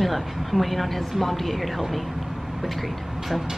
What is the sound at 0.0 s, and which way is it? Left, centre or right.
A woman's voice, centre.